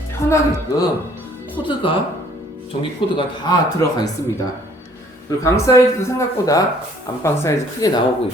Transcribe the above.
편하게끔 코드가, 전기 코드가 다 들어가 있습니다. 그리고 방 사이즈도 생각보다 안방 사이즈 크게 나오고.